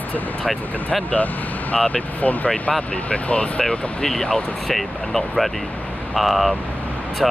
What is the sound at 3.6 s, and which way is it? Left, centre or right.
Speech, centre.